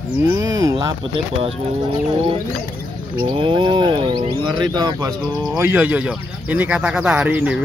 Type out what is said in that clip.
Labete bosku. Oh, ngeri toh bosku. Oh iya. Ini kata-kata hari ini.